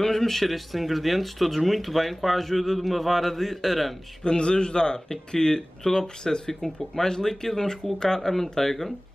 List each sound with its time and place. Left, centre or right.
0.0 s speech: centre
4.2 s speech: left; by 8.9 s centre